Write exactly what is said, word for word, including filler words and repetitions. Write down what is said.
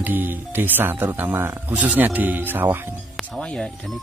Di desa terutama khususnya di sawah ini. Sawah ya identik.